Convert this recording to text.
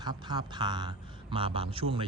ทับทาบทามาบางช่วงใน